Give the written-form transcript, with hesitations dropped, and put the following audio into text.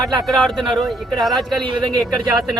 ఆటలు అక్కడ ఆడుతున్నారు, ఇక్కడ అరాచకాలు ఈ విధంగా ఇక్కడ చేస్తున్నారు.